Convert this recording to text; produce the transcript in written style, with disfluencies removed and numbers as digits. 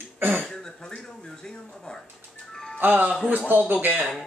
Is in the Toledo Museum of Art. Who is Paul Gauguin?